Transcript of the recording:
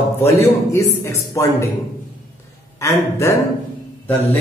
Volume is expanding and then the